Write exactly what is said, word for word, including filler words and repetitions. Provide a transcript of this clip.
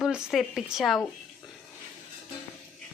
పులుసు తెప్పించావు.